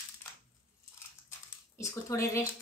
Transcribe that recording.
इसको थोड़े रेस्ट।